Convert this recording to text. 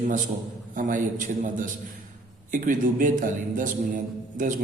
100, આમાં 1 છેદમાં 10, 21 દુ 42, 10 ગુણ્યા 10.